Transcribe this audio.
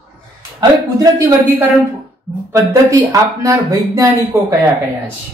હવે કુદરતી વર્ગીકરણ પદ્ધતિ આપનાર વૈજ્ઞાનિકો કયા કયા છે?